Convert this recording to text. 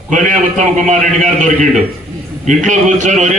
కొనే ఉత్తమ్ కుమార్ రెడ్డి గారు దొరికిండు. ఇంట్లో కూర్చొని ఒరే.